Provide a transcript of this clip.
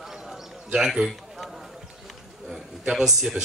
Ndzanke, nkaba siebe.